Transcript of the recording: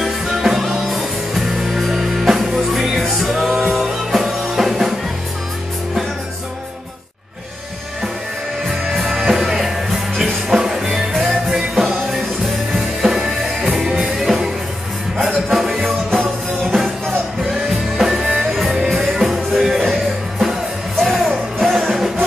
Was being so. Just wanna hear everybody sing. At the top of your lungs, till the wind. Say, oh,